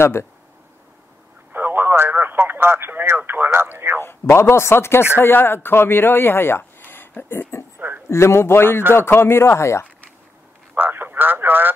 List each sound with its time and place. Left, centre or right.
0.0 s speech: left
1.5 s speech: right
4.0 s speech: left
10.8 s a sound: right